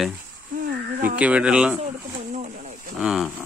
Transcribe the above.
മിക്ക വീടുകളിലും. ആ.